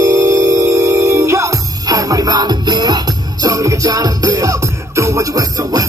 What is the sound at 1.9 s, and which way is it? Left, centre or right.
Music, right.